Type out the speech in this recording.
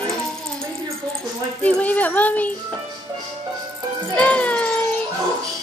Maybe your boat would like this. You wave at mommy. Hi.